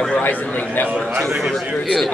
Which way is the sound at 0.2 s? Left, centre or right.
Left.